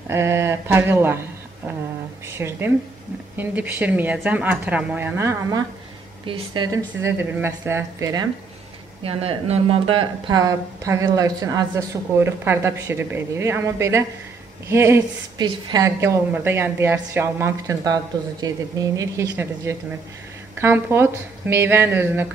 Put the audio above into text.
Pavilla bişirdim. İndi bişirməyəcəm, atıram o yana, amma bir istədim sizə də bir məsləhət verəm. Yəni normalda pavilla üçün azca su qoyuruq, parda bişirib eləyirik, amma belə heç bir fərqi olmur da. Yəni deyərsiniz ki, almanın bütün dadı duzu gedir, neynir, heç nə də getmir. Kompot, meyvənin özünü.